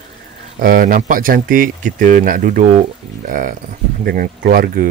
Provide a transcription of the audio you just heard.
Nampak cantik, kita nak duduk dengan keluarga.